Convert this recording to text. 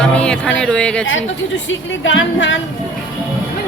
আমি এখানে রয়ে গেছি। এত কিছু শিখলি, গান ধান।